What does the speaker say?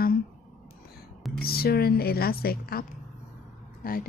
Shrink elastic up like.